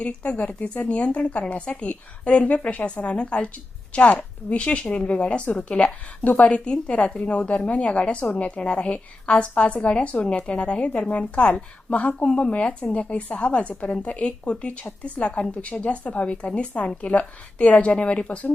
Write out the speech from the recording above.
अतिरिक्त गर्दीचं नियंत्रण करण्यासाठी रेल्वे प्रशासनानं काल चार विशेष रेल्वे गाड्या सुरू केल्या. दुपारी 3 ते रात्री 9 दरम्यान या गाड्या सोडण्यात येणार आहे. आज पाच गाड्या सोडण्यात येणार आहे. दरम्यान काल महाकुंभ मेळ्यात संध्याकाळी 6 वाजेपर्यंत 1 कोटी 36 लाखांपेक्षा जास्त भाविकांनी स्नान केलं. 13 जानेवारीपासून.